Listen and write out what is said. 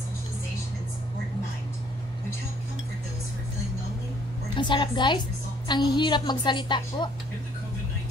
Socialization and support in mind, which help comfort those who are feeling lonely or Ang sarap, guys. Ang hirap magsalita po.